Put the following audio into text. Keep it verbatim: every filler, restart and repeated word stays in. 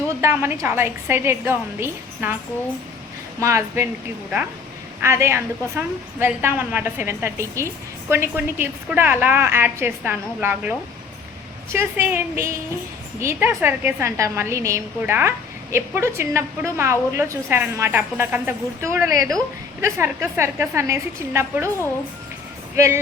చూద్దామని చాలా ఎక్సైటెడ్గా ఉంది నాకు, మా హస్బెండ్కి కూడా. అదే అందుకోసం వెళ్తామన్నమాట సెవెన్ థర్టీకి. కొన్ని కొన్ని క్లిప్స్ కూడా అలా యాడ్ చేస్తాను వ్లాగ్లో, చూసేయండి. గీతా సర్కస్ అంట మళ్ళీ నేమ్ కూడా. ఎప్పుడు చిన్నప్పుడు మా ఊర్లో చూశారనమాట. అప్పుడు నాకు అంత గుర్తు కూడా లేదు. ఏదో సర్కస్ సర్కస్ అనేసి చిన్నప్పుడు. వెళ్.